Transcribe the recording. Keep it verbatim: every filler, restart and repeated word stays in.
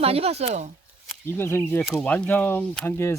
많이 봤어요. 이것은 이제 그 완성 단계에서.